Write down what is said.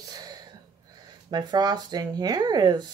My frosting here is